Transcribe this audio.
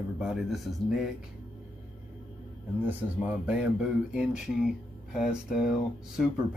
Everybody, this is Nick, and this is my bamboo Enchi pastel, super